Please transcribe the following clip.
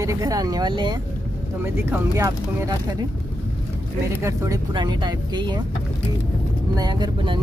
मेरे घर आने वाले हैं तो मैं दिखाऊंगी आपको मेरा घर। मेरे घर थोड़े पुराने टाइप के ही हैं, क्योंकि नया घर बनाने।